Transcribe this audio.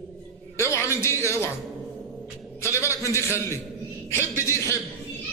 اوعى من دي اوعى، خلي بالك من دي خلي، حب دي حب.